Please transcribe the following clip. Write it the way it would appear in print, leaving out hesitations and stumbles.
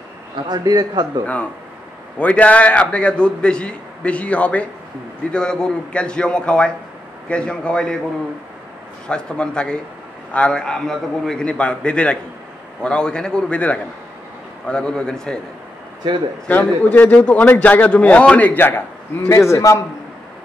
আর direct খাদ্য। হ্যাঁ, ওইটা আপনাকে দুধ বেশি বেশি হবে। দ্বিতীয় কথা গরুর ক্যালসিয়ামও খাওয়ায়, ক্যালসিয়াম খাওয়াইলে গরুর স্বাস্থ্যবান থাকে। আর আমরা তো গরু এখানে বেঁধে রাখি, ওরা ওইখানে গরু বেঁধে রাখে না, ওরা গরু ওইখানে ছেড়ে দেয়। ছেড়ে দেয়, কারণ ওই যে যেহেতু অনেক জায়গা জমি আছে, অনেক জায়গা, ম্যাক্সিমাম।